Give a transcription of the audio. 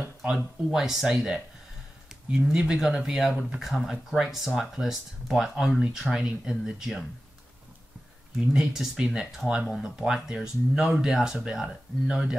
I always say that. You're never going to be able to become a great cyclist by only training in the gym. You need to spend that time on the bike. There is no doubt about it. No doubt.